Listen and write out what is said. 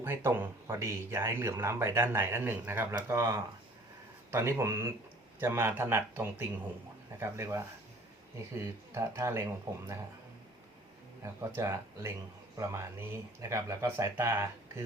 ให้ตรงพอดีอย่าให้เหลื่อมล้ำไปด้านในด้านหนึ่งนะครับ แล้วก็ ตอนนี้ผมจะมาถนัดตรงติ่งหูนะครับ เรียกว่า นี่คือท่าเล็งของผมนะฮะ แล้วก็จะเล็งประมาณนี้นะครับ แล้วก็สายตาคือ